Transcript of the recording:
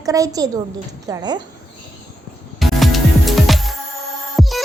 Decorate ചെയ്തുകൊണ്ടിരിക്കുകയാണ്.